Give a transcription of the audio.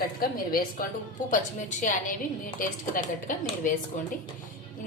తగ్గట్టుగా మీరు వేసుకోండి. ఉప్పు పచ్చిమిర్చి అనేవి మీ టేస్ట్కి తగ్గట్టుగా మీరు వేసుకోండి.